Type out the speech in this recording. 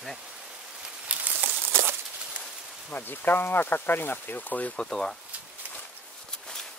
ね。まあ時間はかかりますよ、こういうことは。